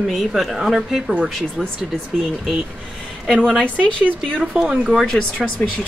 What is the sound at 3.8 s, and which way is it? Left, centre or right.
Speech, left.